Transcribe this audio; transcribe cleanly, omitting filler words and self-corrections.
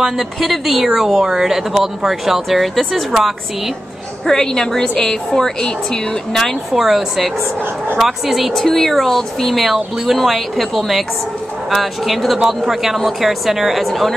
On the Pit of the Year Award at the Baldwin Park Shelter, this is Roxy. Her ID number is A4829406. Roxy is a 2-year-old female blue and white pit bull mix. She came to the Baldwin Park Animal Care Center as an owner.